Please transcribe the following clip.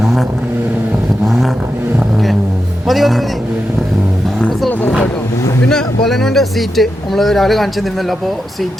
Okay, മതി മതി മതി, രസമുള്ള സ്ഥലം കേട്ടോ. പിന്നെ ബൊലേനോന്റെ സീറ്റ് നമ്മൾ രാവിലെ കാണിച്ചു തന്നിരുന്നല്ലോ. അപ്പോൾ സീറ്റ്.